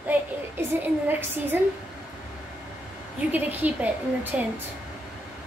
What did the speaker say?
That isn't in the next season, you get to keep it in your tent.